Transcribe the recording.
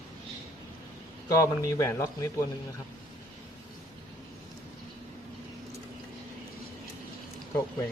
ก็มันมีแหวนล็อกตรงนี้ตัวหนึ่งนะครับ ก็แหวน